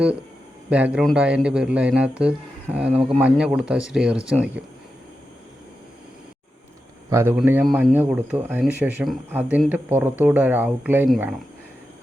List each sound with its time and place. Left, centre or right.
0.7 s a man's voice: centre
7.1 s a man's voice: centre